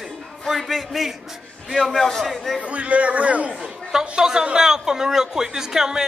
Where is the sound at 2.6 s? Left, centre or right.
Right.